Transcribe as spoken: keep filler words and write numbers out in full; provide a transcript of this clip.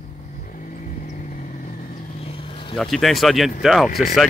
E aqui tem a estradinha de terra, ó, que você segue.